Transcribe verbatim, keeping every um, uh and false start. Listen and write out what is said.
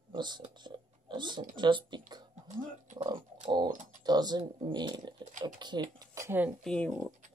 Listen, listen, just because I'm old doesn't mean a kid can't be.